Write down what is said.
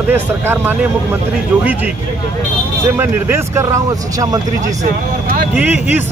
प्रदेश सरकार माननीय मुख्यमंत्री योगी जी से मैं निर्देश कर रहा हूँ, शिक्षा मंत्री जी से, कि इस